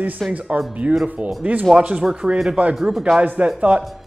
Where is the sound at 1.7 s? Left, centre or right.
Centre.